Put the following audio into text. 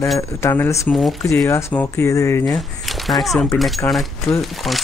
Tunnel smoke ചെയ്യുക. Smoke ചെയ്ത് കഴിഞ്ഞ് മാക്സിമം പിന്നെ കണക്ടർ.